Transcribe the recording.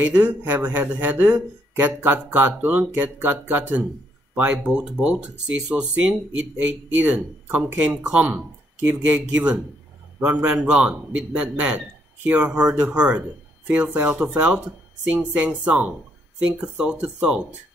Have, had, had, get, got, got 또는 get, got, gotten, buy, bought, bought, see, saw, seen, eat, ate, eaten, come, came, come, give, gave, given, run, ran, run, meet, met, met, hear, heard, heard, feel, felt, felt, sing, sang, sung, think, thought, thought.